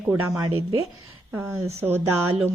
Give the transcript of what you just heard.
ಕೂಡ ಮಾಡಿದ್ವಿ. ಸೊ ದಾಲು.